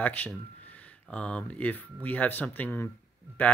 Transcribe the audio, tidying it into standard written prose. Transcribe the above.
Action. If we have something bad.